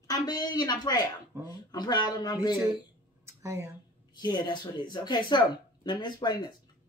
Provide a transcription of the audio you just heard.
I'm big and I'm proud. Mm-hmm. I'm proud of my big. Me too. I am. Yeah, that's what it is. Okay, so let me explain this.